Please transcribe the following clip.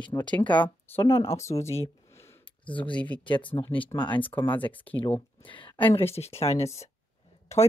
Nicht nur Tinka, sondern auch Susi. Susi wiegt jetzt noch nicht mal 1,6 Kilo. Ein richtig kleines Toy.